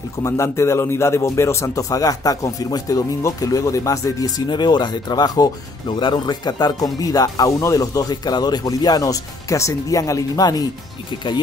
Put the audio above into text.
El comandante de la unidad de bomberos Antofagasta confirmó este domingo que luego de más de 19 horas de trabajo lograron rescatar con vida a uno de los dos escaladores bolivianos que ascendían al Illimani y que